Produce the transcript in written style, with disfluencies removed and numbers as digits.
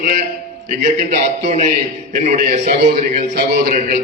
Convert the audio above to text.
இங்க இருக்கின்ற அத்துணை என்னுடைய சகோதரிகள், சகோதரர்கள்.